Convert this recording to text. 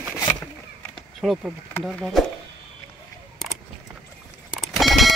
छोड़ो, धर, धर।